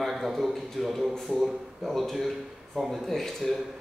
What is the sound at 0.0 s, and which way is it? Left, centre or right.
A man's voice, centre.